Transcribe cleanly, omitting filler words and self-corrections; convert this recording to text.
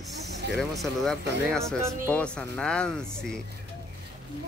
Queremos saludar también a su esposa Nancy.